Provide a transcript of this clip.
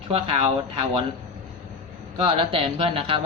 ชั่วคราวถาวร ก็แล้วแต่เพื่อนนะครับ